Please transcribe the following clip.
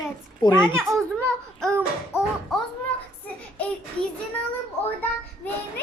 Yani Oraya git. Ozmo izin alıp oradan vermiş.